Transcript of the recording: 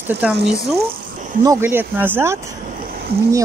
Там внизу много лет назад мне